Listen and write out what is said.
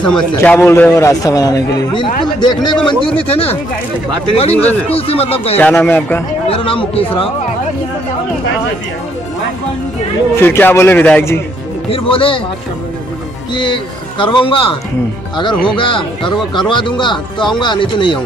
समस्या। क्या बोल रहे हो रास्ता बनाने के लिए? बिल्कुल देखने को मंजूर नहीं थे ना, बड़ी मुश्किल से मतलब गए। क्या नाम है आपका? मेरा नाम मुकेश राव। फिर क्या बोले विधायक जी? फिर बोले कि करवाऊंगा, अगर होगा करवा दूंगा तो आऊंगा, नहीं तो नहीं आऊंगा।